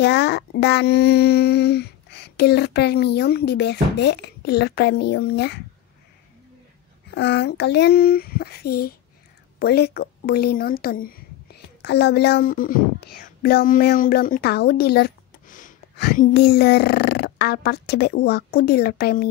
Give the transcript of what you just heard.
Ya, dan dealer premium di BSD, dealer premiumnya. Kalian masih boleh kok, boleh nonton. Kalau belum tahu dealer Alphard CBU aku, dealer premium.